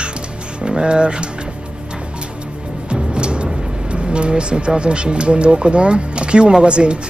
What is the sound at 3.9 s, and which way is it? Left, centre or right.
Speech, right.